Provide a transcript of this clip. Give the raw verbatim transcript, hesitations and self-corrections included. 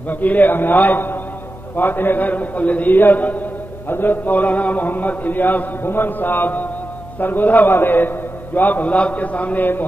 वकील अहनाफ फातिह गैर मुक़ल्लिदियत हज़रत मौलाना मोहम्मद इलियास घुमन साहब सरगोधा वाले, जो आप हज़रात के सामने।